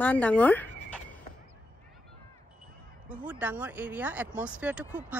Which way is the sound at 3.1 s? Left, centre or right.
Centre.